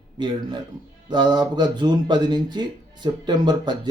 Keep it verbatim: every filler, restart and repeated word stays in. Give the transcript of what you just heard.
ఏడు నెలలు, దాదాపుగా జూన్ పది నుంచి సెప్టెంబర్ పద్దెనిమిది.